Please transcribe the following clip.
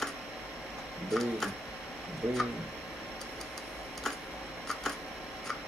Бынь, бынь.